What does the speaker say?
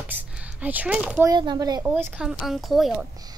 I try and coil them, but they always come uncoiled.